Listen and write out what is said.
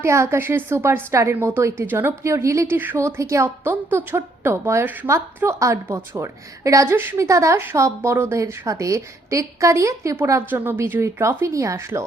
আকাশের সুপারস্টারের মতো একটি জনপ্রিয় রিয়েলিটি শো থেকে অত্যন্ত ছোট্ট বয়স মাত্র 8 বছর রাজস্মিতা দাস সব বড়দের সাথে টেক্কা দিয়ে ত্রিপুরার জন্য বিজয়ী ট্রফি নিয়ে আসলো।